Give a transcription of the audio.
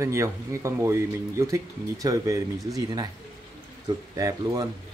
Rất nhiều những cái con mồi mình yêu thích, mình đi chơi về mình giữ gì thế này, cực đẹp luôn.